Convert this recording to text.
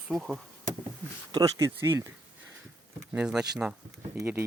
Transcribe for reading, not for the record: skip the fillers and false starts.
Сухо. Трошки цвіль незначна. Еле.